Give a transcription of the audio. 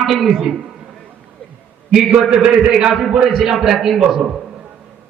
মাটির নিচে। কি করতে পেরেছে? গাজীপুরে ছিলাম প্রায় 3 বছর।